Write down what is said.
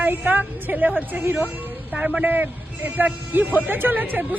নায়িকা, ছেলে হচ্ছে হিরো। তার মানে এটা কি হতে চলেছে।